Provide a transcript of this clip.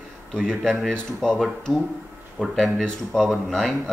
तो ये 10 raise to power 2 और 10 raise to power 9।